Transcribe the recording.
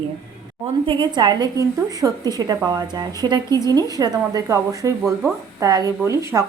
মন থেকে চাইলে কিন্তু সত্যি সেটা পাওয়া যায়। সেটা কি জিনিস সেটা তোমাদেরকে অবশ্যই বলবো, তার আগে বলি। সকাল।